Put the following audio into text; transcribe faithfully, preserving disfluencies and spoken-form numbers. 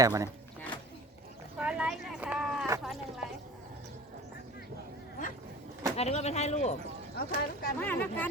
มาเนี่ย ขอไลค์หนะคะขอหนึ่งไลค์ อ่ะเดี๋ยวว่าไปถ่ายรูป เอาถ่ายกัน มานะคะ